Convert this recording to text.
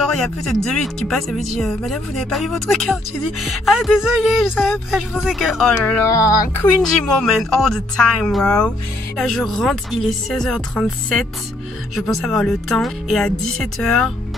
Il y a peut-être 2 minutes qui passent, elle me dit madame, vous n'avez pas mis votre carte. J'ai dit ah désolée, je savais pas, je pensais que oh là là, cringy moment all the time, bro. Là je rentre, il est 16h37, je pense avoir le temps et à 17h.